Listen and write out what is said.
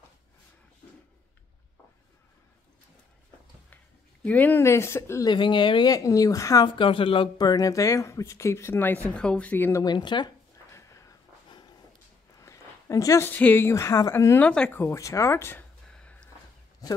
You're in this living area and you have got a log burner there, which keeps it nice and cozy in the winter. And just here you have another courtyard. So